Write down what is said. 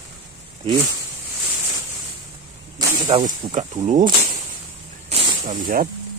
Jadi kita harus buka dulu, kita lihat.